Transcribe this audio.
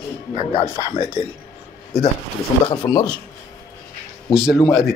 رجع الفحمايه تاني. إيه ده؟ التليفون دخل في النار والزلومه قادت.